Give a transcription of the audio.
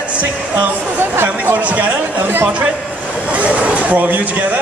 Let's take family photo together, family portrait. Four of you together.